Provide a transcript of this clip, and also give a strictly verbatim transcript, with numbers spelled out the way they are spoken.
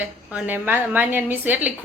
અને માન્ય મીસુ એટલી.